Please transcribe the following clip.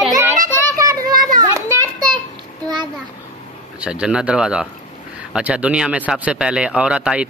अच्छा, जन्नत दरवाज़ा। अच्छा, दुनिया में सबसे पहले औरत आई।